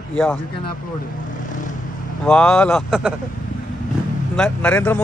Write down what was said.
Yeah. You can upload it. Voilà. Narendra.